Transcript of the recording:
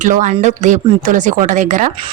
And తులసి కోట దగ్గర.